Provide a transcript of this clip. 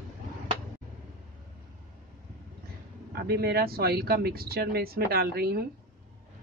अभी मेरा सॉइल का मिक्सचर मैं इसमें डाल रही हूँ।